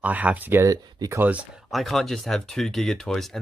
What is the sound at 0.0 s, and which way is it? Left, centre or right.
Speech, right.